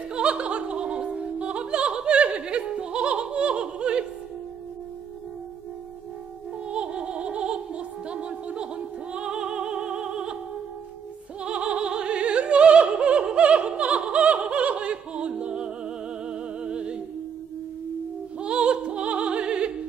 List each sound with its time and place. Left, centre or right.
0.1 s music: right
6.7 s music: right
11.4 s opera: right
16.3 s music: right
18.4 s opera: right